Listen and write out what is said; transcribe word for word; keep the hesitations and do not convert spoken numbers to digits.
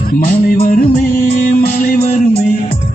மழை வருமே, மழை வருமே.